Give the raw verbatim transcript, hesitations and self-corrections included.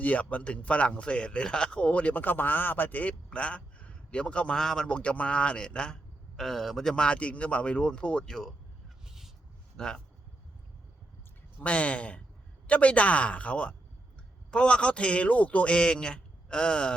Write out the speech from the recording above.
เหยียบมันถึงฝรั่งเศสเลยนะโอ้เดี๋ยวมันก็มาป้าจิ๊บนะเดี๋ยวมันก็มามันบอกจะมาเนี่ยนะเออ มันจะมาจริงหรือเปล่าไม่รู้มันพูดอยู่ นะ แม่ จะไปด่าเขาอะ เพราะว่าเขาเทลูกตัวเองไงเออ